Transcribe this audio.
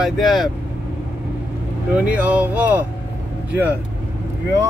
ادب. رونی آقا جان.